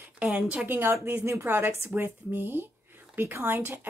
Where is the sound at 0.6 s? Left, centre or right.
Right.